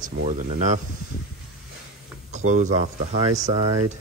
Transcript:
It's more than enough. Close off the high side.